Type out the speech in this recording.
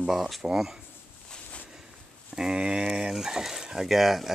Box for them. And I got